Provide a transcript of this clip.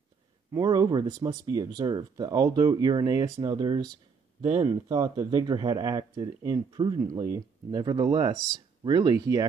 Moreover, this must be observed, that although Irenaeus and others then thought that Victor had acted imprudently, nevertheless, really he